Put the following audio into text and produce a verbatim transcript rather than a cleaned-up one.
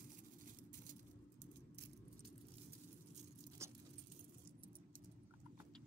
(no speech)